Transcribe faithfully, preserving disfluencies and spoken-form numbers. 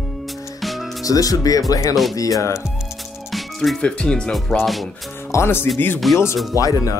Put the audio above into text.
So this should be able to handle the uh, three fifteens no problem. Honestly, these wheels are wide enough.